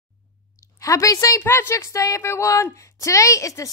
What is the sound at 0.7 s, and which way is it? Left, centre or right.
A woman's voice, left.